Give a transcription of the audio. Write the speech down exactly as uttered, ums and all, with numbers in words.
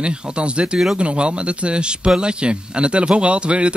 Althans, dit uur ook nog wel met het uh, spulletje. En de telefoon gehad, wil je de